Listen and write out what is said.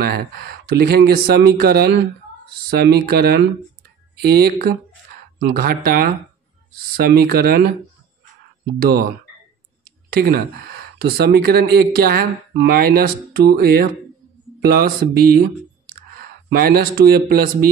है। तो लिखेंगे समीकरण 1 घटा समीकरण 2, ठीक ना। तो समीकरण 1 क्या है, -2a plus b, -2a plus b।